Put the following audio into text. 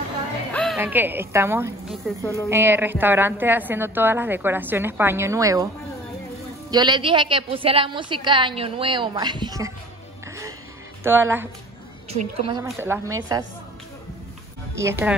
Vean que estamos en el restaurante haciendo todas las decoraciones para Año Nuevo. Yo les dije que pusiera música de Año Nuevo, marica. Todas las, ¿cómo se llama esto? Las mesas. Y esta es la